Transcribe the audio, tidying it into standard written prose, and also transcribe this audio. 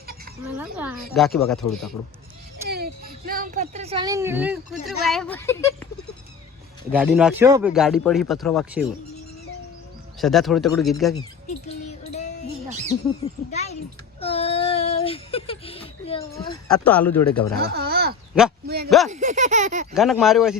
ગાકી બકા થોડું તકડું. પત્ર ચાલી કૂતરું વાય. ગાડી નાખશો, ગાડી પડી, પથરો વાગશે એવું. સદા થોડું તકડું ગીત ગાકી. તિતલી ઉડે. આ તો આલુ જોડે ગભરાવા. ગા ગા ગાનક માર્યો હોય.